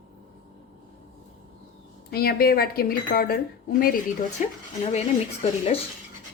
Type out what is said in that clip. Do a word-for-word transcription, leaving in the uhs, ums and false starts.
અહીંયા બે વાટકી મિલ્ક પાવડર ઉમેરી દીધો છે અને હવે એને મિક્સ કરી લઈશ.